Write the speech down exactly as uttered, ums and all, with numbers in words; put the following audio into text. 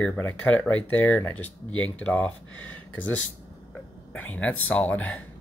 But I cut it right there and I just yanked it off because this, I mean, that's solid.